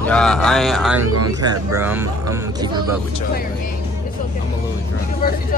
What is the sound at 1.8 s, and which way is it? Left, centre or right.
Speech, centre.